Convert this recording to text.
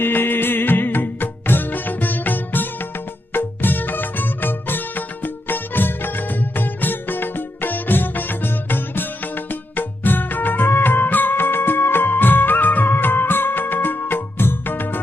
(no speech)